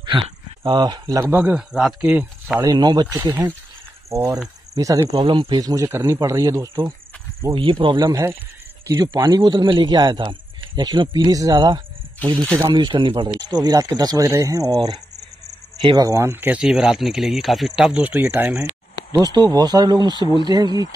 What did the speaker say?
लगभग रात के 9:30 बज चुके हैं और मेरे साथ एक प्रॉब्लम फेस मुझे करनी पड़ रही है दोस्तों। वो ये प्रॉब्लम है कि जो पानी की बोतल मैं लेके आया था, एक्चुअली पीने से ज़्यादा मुझे दूसरे काम में यूज़ करनी पड़ रही है। तो अभी रात के 10 बज रहे हैं और हे भगवान कैसी ये रात निकलेगी। काफ़ी टफ दोस्तों ये टाइम है। दोस्तों बहुत सारे लोग मुझसे बोलते हैं कि